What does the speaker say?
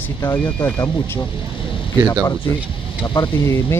Sí estaba abierta el tambucho. ¿Qué es el tambucho? La parte